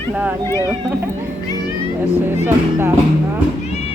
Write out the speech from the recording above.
นอนอยู่ จะซื้อส้มตำเนาะ